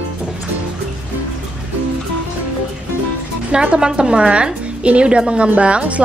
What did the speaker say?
Nah teman-teman, ini udah mengembang.